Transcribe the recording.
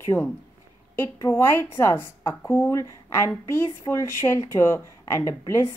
It provides us a cool and peaceful shelter and a